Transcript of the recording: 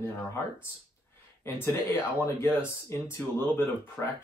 In our hearts. And today I want to get us into a little bit of practice.